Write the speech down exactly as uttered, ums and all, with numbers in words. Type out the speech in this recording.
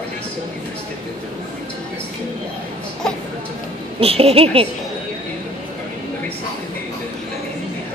Are they so interested that they're willing to risk their lives in order to help?